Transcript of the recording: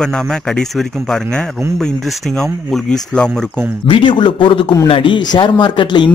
பண்ணாமல் கடைசி வரைக்கும் பாருங்கள். ரொம்ப இன்ட்ரெஸ்டிங்காகவும் உங்களுக்கு யூஸ்ஃபுல்லாகவும் இருக்கும். வீடியோக்குள்ள போறதுக்கு முன்னாடி ஷேர் மார்க்கெட்ல.